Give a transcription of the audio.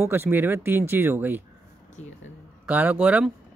कश्मीर में तीन चीज़ हो गई, काराकोरम,